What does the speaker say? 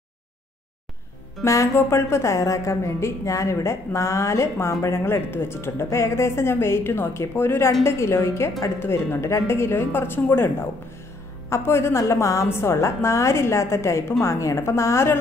Mango pulp തയ്യാറാക്കാൻ വേണ്ടി ഞാനിവിടെ 4 മാമ്പഴങ്ങൾ എടുത്തു വെച്ചിട്ടുണ്ട്. അപ്പോൾ ഏകദേശം ഞാൻ വെയിറ്റ് നോക്കിയപ്പോൾ ഒരു 2 കിലോയ്ക്ക് അടുത്ത് വരുന്നുണ്ട്. 2 കിലോയും കുറച്ചും കൂടെ ഉണ്ടാവും. അപ്പോൾ ഇത് നല്ല മാംസമുള്ള നാരില്ലാത്ത ടൈപ്പ് മാങ്ങയാണ്. അപ്പോൾ നാരുള്ള